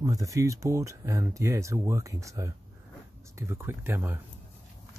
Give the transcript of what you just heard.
With the fuse board, and yeah, it's all working, so let's give a quick demo.